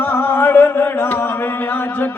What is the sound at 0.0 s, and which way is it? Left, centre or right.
Chant, left.